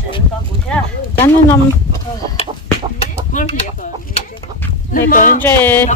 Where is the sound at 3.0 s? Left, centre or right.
Left.